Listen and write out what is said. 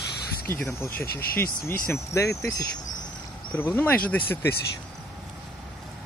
Скільки там виходить? 6, 8, 9 тисяч. Приблизно, ну майже 10 тисяч.